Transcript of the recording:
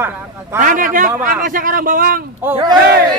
Tanda Angkasa Karangbawang. Oke.